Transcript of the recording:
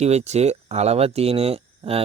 வச்சு அளவாக தீனு.